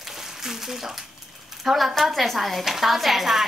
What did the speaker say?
唔知道。好啦，多謝晒你哋，多謝晒。